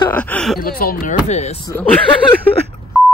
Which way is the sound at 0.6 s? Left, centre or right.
Left.